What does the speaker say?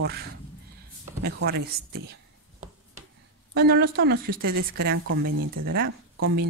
Mejor bueno, los tonos que ustedes crean convenientes, ¿verdad?